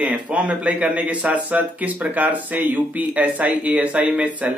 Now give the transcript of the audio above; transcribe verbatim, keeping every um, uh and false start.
हैं। Form apply करने के साथ साथ किस प्रकार से U P S I A S I में।